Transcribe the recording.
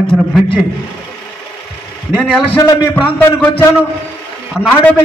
Bridge. నేను ఎలక్షన్లో మీ ప్రాంతానికి వచ్చాను. నాడే.